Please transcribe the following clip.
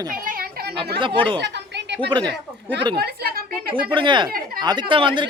அப்படிதான் போடுவோம். கூப்பிடுங்க, கூப்பிடுங்க, கூப்பிடுங்க. அதுக்கு தான் வந்திருக்கு.